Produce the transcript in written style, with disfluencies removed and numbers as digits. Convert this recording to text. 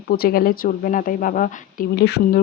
পচে গেলে চলবে না, তাই বাবা টেবিলে সুন্দর।